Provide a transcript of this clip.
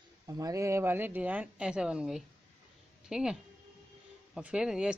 हमारी ये वाली डिज़ाइन ऐसे बन गई, ठीक है। और फिर ये।